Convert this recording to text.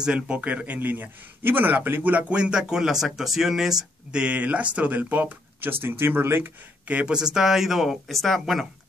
Del póker en línea. Y bueno, la película cuenta con las actuaciones del astro del pop, Justin Timberlake, que pues está, bueno,